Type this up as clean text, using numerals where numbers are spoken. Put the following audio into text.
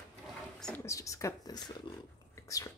So let's just cut this little extra.